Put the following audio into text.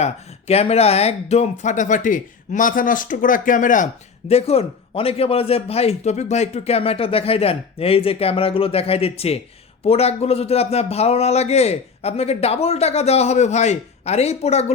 Camera একদম ফাটাফাটি, মাথা নষ্ট করা ক্যামেরা। দেখুন, অনেকে বলে যে ভাই তৌফিক ভাই একটু ক্যামেরাটা দেখাই দেন। এই যে ক্যামেরাগুলো দেখাই দিচ্ছি। প্রোডাক্টগুলো যদি আপনার ভালো না লাগে আপনাকে ডাবল টাকা দেওয়া হবে ভাই। আর এই প্রোডাক্টগুলো।